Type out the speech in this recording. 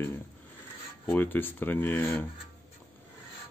По этой стороне.